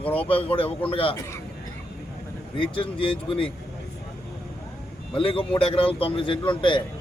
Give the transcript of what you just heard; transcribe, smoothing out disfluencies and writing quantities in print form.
ఒక రూపాయి కూడా ఇవ్వకుండా రిజిస్ట్రేషన్ చేయించుకుని మళ్ళీ ఇంకో 3 ఎకరాలు 90 సెంట్లు ఉంటే.